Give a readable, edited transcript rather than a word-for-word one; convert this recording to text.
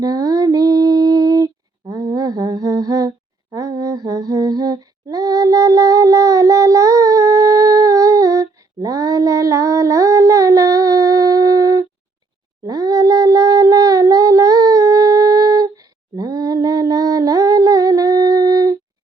ನಾನೇ. ಆಹಾಹಾಹಾ ಆಹಾಹಾಹಾ ಲಾ ಲಾ ಲಾ ಲಾ ಲಾ ಲಾ ಲಾ ಲಾ ಲಾ ಲಾ ಲಾ ಲಾ ಲಾ ಲಾ ಲಾ ಲಾ ಲಾ ಲಾ ಲಾ ಲಾ ಲಾ ಲಾ ಲಾ ಲಾ.